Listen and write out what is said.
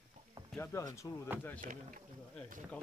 不要很粗鲁的在前面那个，哎，要高。